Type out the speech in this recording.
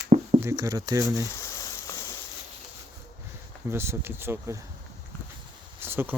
Декоративний високий цоколь. З.